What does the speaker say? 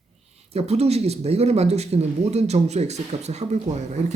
자, 부등식이 있습니다. 이거를 만족시키는 모든 정수 x값의 합을 구하여라. 이렇게.